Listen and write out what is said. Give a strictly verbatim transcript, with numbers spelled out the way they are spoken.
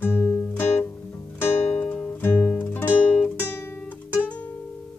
(no speech)